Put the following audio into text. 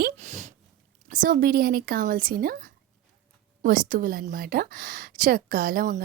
So బిర్యానీకి కావాల్సిన వస్తువులు అన్నమాట: చెక్క, లవంగ.